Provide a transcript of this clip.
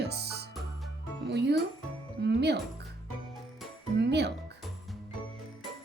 우유, milk, milk.